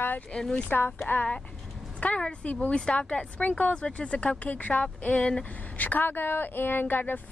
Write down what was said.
And we stopped at, it's kind of hard to see, but we stopped at Sprinkles, which is a cupcake shop in Chicago, and got a